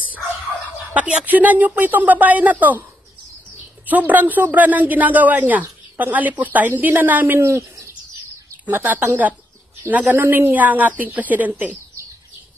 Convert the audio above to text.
Pakiaksyonan niyo po itong babae na to. Sobrang-sobra ng ginagawa niya. Pang-alipusta, hindi na namin matatanggap na ganunin niya ang ating presidente.